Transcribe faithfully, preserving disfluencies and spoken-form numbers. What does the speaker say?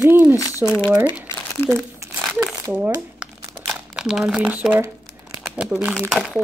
Venusaur. The Venusaur. Come on, Venusaur. I believe you can hold.